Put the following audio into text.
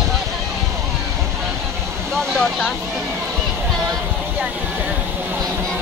Gondoltam. Figyelni kell.